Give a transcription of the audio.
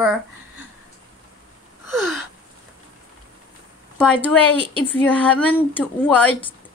By the way, if you haven't watched